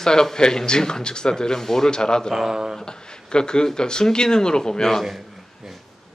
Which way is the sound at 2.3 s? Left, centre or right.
Centre.